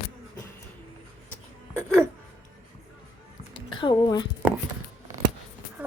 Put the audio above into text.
เข้ามา